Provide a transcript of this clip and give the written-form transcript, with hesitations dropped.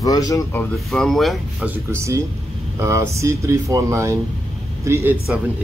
Version of the firmware, as you can see, C349 3878.